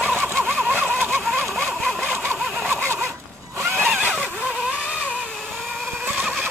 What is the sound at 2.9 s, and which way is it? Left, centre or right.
Zipper, right.